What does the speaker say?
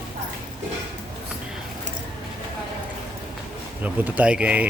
Napunta tayo kay